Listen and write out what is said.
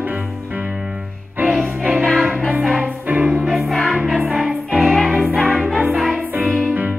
Ich bin anders als du bist anders als er ist anders als sie.